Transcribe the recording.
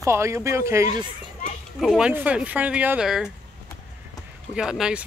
Fall, you'll be okay. Just put one foot in front of the other. We got nice.